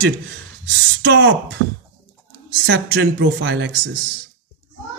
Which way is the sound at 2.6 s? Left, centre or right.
Right.